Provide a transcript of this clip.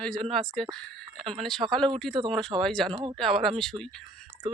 ওই জন্য আজকে মানে সকালে উঠি তো তোমরা সবাই জানো, উঠে আবার আমি শুই। তো।